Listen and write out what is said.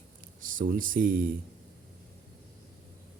04.